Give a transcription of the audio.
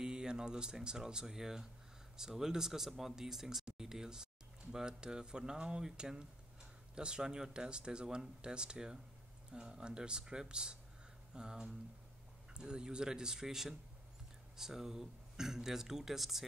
And all those things are also here. So we'll discuss about these things in details, but for now you can just run your test. There's a one test here under scripts. There's a user registration. So there's two tests here.